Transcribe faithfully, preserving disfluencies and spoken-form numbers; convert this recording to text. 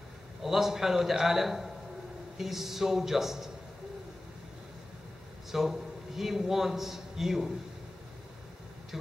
Allah subhanahu wa ta'ala, He's so just. So He wants you to